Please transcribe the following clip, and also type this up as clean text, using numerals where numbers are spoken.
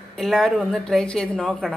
എല്ലാവരും ഒന്ന് ട്രൈ ചെയ്ത് നോക്കണം.